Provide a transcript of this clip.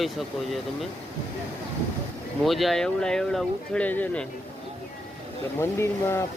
જોઈ શકો છો તમે, મોજા એવડા એવડા ઉછળે છે ને કે મંદિરમાં.